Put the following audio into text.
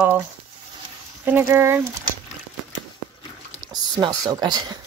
Vinegar. Smells so good.